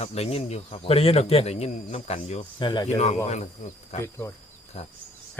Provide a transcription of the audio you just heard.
ครับได้ยินอยู่ครับผม บ่ได้ยินดอกเตี้ย ได้ยินน้ำกันอยู่ นั่นแหละ พี่น้อง จะบอก มันครับ ปิดโทษ ครับ